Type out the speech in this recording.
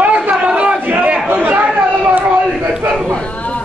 Porta по дороге, бля!